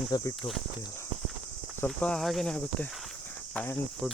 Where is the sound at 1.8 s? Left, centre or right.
Left.